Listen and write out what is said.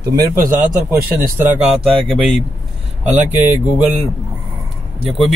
तो मेरे पास ज़्यादातर क्वेश्चन इस तरह का आता है कि भाई, हालांकि गूगल या कोई भी।